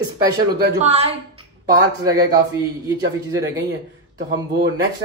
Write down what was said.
Special होता है, जो पार्क रह गए काफ़ी, ये काफ़ी चीज़ें रह गई हैं, तो हम वो नेक्स्ट।